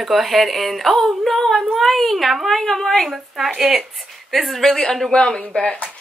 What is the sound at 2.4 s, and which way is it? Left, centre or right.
Speech, centre.